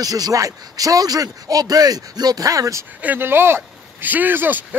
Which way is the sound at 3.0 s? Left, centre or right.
Right.